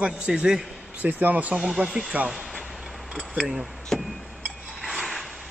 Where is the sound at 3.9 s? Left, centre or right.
Centre.